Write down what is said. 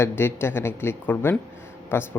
ডেটটা এখানে ক্লিক করবেন। পাসপোর্ট।